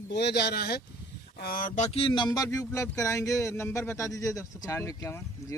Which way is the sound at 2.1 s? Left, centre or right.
Left.